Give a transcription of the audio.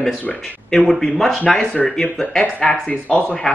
Switch. It would be much nicer if the x-axis also has